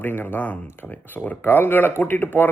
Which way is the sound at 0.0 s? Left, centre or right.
Left.